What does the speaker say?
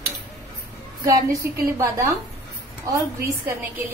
Garnishing के लिए बादाम और ग्रीस करने के लिए।